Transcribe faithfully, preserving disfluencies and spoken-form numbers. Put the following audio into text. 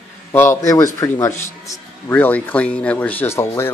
Well, it was pretty much really clean. It was just a little.